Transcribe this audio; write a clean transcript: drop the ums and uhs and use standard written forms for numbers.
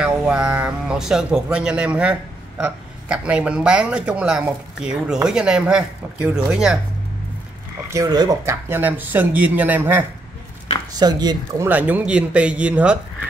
Màu sơn thuộc ra nha anh em ha. Đó. Cặp này mình bán nói chung là 1,5 triệu nha anh em ha, 1,5 triệu nha, 1,5 triệu một cặp nha anh em, sơn zin nha anh em ha. Sơn zin cũng là nhúng zin, tê zin hết.